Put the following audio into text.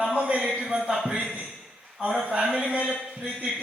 ನಮ್ಮ ಮೇಲೆ ಇಟ್ಟಿರುವಂತಹ ಪ್ರೀತಿ, ಅವನ ಫ್ಯಾಮಿಲಿ ಮೇಲೆ ಪ್ರೀತಿ.